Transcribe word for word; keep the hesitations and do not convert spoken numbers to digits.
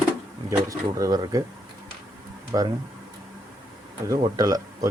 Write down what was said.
இங்கே ஒரு screw driver இருக்குது பாருங்கள். இது ஒட்டலை.